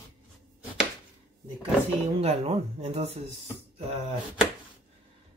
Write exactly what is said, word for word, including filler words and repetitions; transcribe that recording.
De casi un galón. Entonces, uh,